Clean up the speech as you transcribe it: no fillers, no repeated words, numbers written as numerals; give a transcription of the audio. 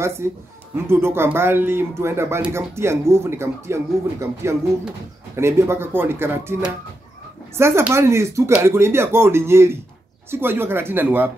Basi mtu kutoka mbali, mtu aenda mbali, nikamtia nguvu, nikamtia nguvu, nikamtia nguvu. Kaniambia mpaka kwao ni Karatina. Sasa pale nilistuka, alikuniambia kwao ni Nyeri. Sikuwajua Karatina ni wapi.